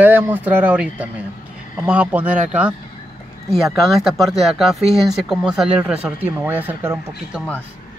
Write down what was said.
Voy a demostrar ahorita, miren. Vamos a poner acá. Y acá en esta parte de acá, fíjense cómo sale el resortín. Me voy a acercar un poquito más.